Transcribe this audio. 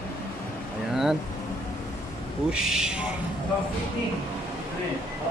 Ayan. Push.